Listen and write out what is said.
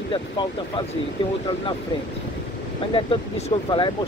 Ainda falta fazer, tem outra ali na frente. Mas não é tanto disso que eu vou falar, é mostrar.